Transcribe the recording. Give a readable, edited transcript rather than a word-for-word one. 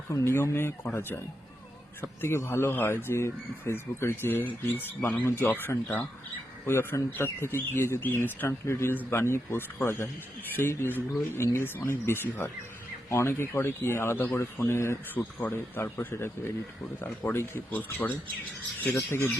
রকম নিয়মে করা যায়। সবথেকে ভালো হয় যে ফেসবুকের যে রিলস বানানোর যে অপশানটা, ওই অপশানটার থেকে গিয়ে যদি ইনস্ট্যান্টলি রিলস বানিয়ে পোস্ট করা যায়, সেই রিলসগুলোই এঙ্গেজ অনেক বেশি হয়। অনেকে করে কি, আলাদা করে ফোনে শ্যুট করে, তারপর সেটাকে এডিট করে তারপরেই গিয়ে পোস্ট করে, সেটার থেকে।